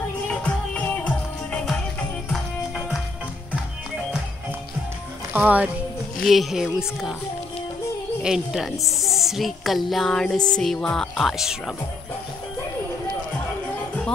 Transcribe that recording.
और ये है उसका एंट्रेंस, श्री कल्याण सेवा आश्रम।